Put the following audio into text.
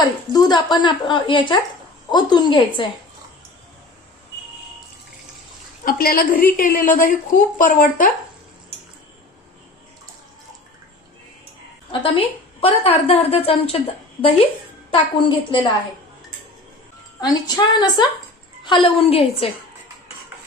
दूध आपण याच्यात ओतून घ्यायचंय. आपल्याला घरी केलेलं दही खूप परवडतं. आता मी परत अर्धा अर्धा चमचा दही टाकून घेतलेलं आहे आणि छान असं हलवून घ्यायचंय.